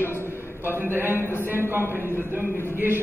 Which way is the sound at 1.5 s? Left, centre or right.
Right.